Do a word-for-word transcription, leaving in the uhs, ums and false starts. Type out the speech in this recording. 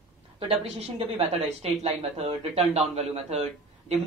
तो डेप्रिसिएशन के भी मेथड है, straight line method, written down value method.